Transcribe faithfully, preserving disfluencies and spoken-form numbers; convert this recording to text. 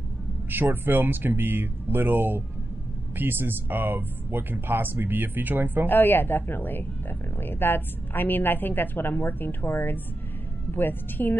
Short films can be little pieces of what can possibly be a feature-length film? Oh yeah, definitely. Definitely. That's, I mean, I think that's what I'm working towards with Tina.